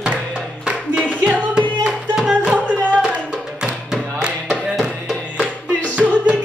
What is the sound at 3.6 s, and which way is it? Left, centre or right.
Music, centre.